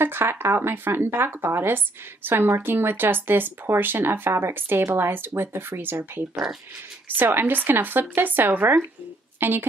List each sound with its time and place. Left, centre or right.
0.0 s speech: right